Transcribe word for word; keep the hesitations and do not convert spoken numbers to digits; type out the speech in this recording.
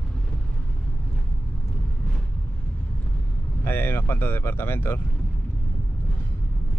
Ahí hay unos cuantos departamentos.